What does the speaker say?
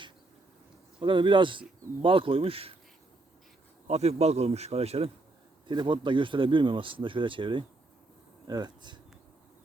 Bakın biraz bal koymuş. Hafif bal koymuş kardeşlerim. Tripodla gösterebilir miyim aslında? Şöyle çevireyim. Evet.